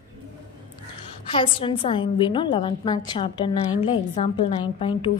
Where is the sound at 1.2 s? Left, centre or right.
Centre.